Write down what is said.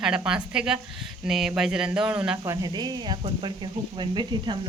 5:30 થઈ ગયા ને બાજરાનું દળણું નાખવાનું હે, તે આખો પડખે હુકવાને બેઠી ઠામનું.